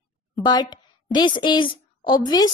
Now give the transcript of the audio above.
But this is obvious.